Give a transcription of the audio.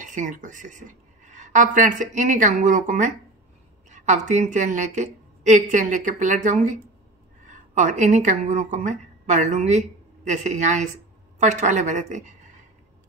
Single crochet से। अब friends इन्हीं कंगूरों को मैं अब 3 चेन लेके एक चेन लेके पलट जाऊंगी और इन्हीं कंगूरों को मैं भर लूँगी। जैसे यहाँ इस फर्स्ट वाले भरे थे।